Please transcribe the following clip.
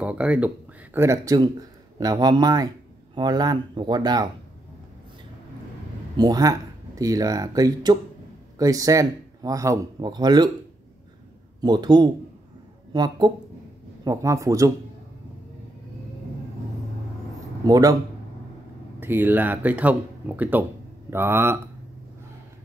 Có các cái đặc trưng là hoa mai, hoa lan và hoa đào. Mùa hạ thì là cây trúc, cây sen, hoa hồng hoặc hoa lựu. Mùa thu, hoa cúc hoặc hoa phù dung. Mùa đông thì là cây thông hoặc cây tùng. Đó.